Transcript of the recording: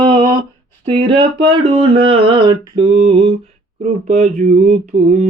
స్థిరపడునట్లు కృపజూపుము.